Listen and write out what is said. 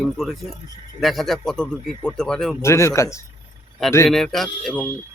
করেছে, দেখা যাক কত দূর কী করতে পারে। ড্রেনের কাজ। হ্যাঁ, ড্রেনের কাজ এবং।